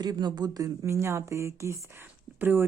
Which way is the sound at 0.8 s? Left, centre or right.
Right.